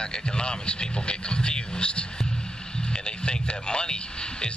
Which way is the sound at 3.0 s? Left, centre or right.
Left.